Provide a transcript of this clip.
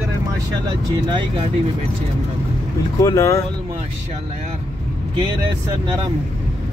माशाल्लाह जेलाई गाड़ी में बैठे हम लोग। बिल्कुल हाँ। माशाल्लाह यार, गेयर ऐसा नरम।